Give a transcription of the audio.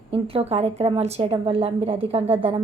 ఇంట్లో కార్యక్రమాలు చేయడం వల్ల మీరు అధికంగా ధనం.